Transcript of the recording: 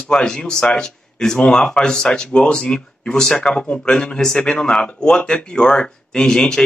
Plagiam o site, eles vão lá, faz o site igualzinho e você acaba comprando e não recebendo nada. Ou até pior, tem gente aí